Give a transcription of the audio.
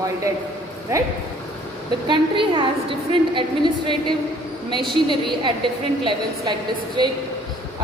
Avoided, right? The country has different administrative machinery at different levels like district,